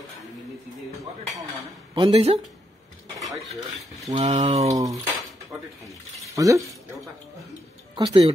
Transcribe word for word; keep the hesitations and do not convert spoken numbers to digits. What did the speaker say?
बन्दैछ। Wow, हजुर, कस्तो?